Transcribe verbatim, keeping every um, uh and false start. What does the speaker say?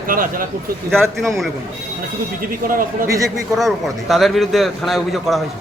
কারা যারা করছো? যারা তৃণমূলের গুন্ডা। মানে শুধু বিজেপি করার অপরাধ? বিজেপি করার অপরাধী। তাদের বিরুদ্ধে থানায় অভিযোগ করা হয়েছে।